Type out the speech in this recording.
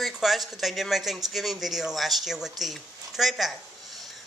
Request, because I did my Thanksgiving video last year with the tray pack.